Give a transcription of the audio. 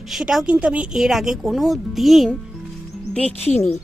সেটাও কিন্তু আমি এর আগে কোনো দিন দেখিনি।